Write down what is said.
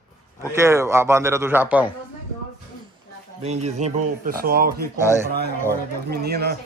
Por que a bandeira do Japão? Brindezinho pro pessoal que comprar na hora das meninas.